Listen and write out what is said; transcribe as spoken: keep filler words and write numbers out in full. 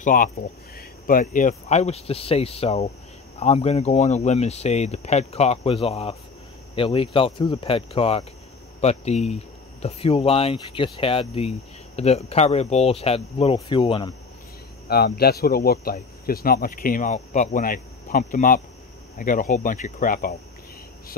Awful. But if I was to say so, I'm gonna go on a limb and say the petcock was off. It leaked out through the petcock, but the the fuel lines just had the, the carburetor bowls had little fuel in them. Um, that's what it looked like, because not much came out. But when I pumped them up, I got a whole bunch of crap out.